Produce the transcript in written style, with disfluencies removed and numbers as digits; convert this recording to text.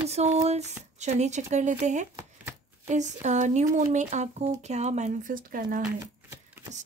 Souls, चलिए check कर लेते हैं इस न्यू मून में आपको क्या मैनिफेस्ट करना है। इस।